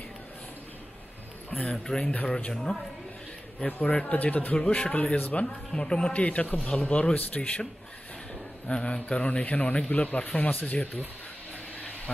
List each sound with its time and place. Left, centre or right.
1.7 s a man's voice: centre
2.0 s a man's voice: left
2.3 s a man's voice: centre
3.6 s a man's voice: left
5.8 s a man's voice: centre
6.2 s a man's voice: left
8.6 s a man's voice: left